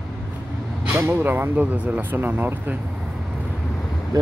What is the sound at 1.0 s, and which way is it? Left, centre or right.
Speech, right.